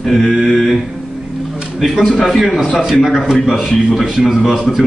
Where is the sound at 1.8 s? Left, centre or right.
Centre.